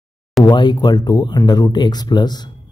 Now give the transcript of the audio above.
Y equal to under root x plus।